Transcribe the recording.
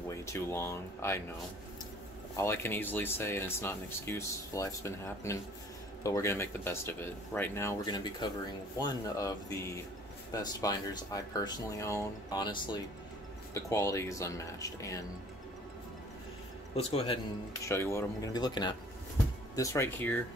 Way too long, I know. All I can easily say, and it's not an excuse, life's been happening, but we're going to make the best of it. Right now we're going to be covering one of the best binders I personally own. Honestly, the quality is unmatched, and let's go ahead and show you what I'm going to be looking at. This right here